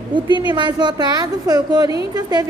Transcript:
O time mais votado foi o Corinthians, teve